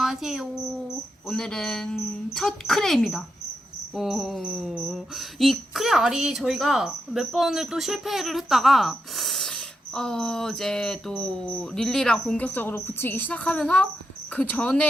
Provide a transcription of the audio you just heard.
안녕하세요. 오늘은 첫 크레입니다. 오, 이 크레 알이 저희가 몇 번을 또 실패를 했다가 이제 또 릴리랑 본격적으로 붙이기 시작하면서 그 전에.